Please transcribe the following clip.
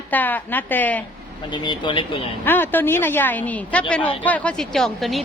ตานาแต่ มันจะมีตัวเล็กตัวใหญ่ อ้าว ตัวนี้นะใหญ่นี่ ถ้าเป็นของข้อย ข้อยสิจองตัวนี้